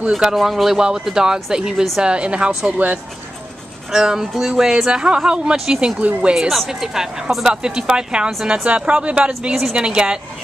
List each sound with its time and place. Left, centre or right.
0.2 s a woman's voice: centre; by 3.0 s right
3.9 s speech: centre
5.9 s a woman's voice: right
6.3 s a woman's voice: centre